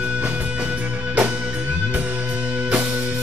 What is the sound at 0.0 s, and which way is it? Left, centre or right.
Music, right.